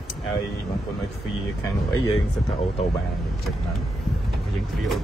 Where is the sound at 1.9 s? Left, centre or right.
Centre.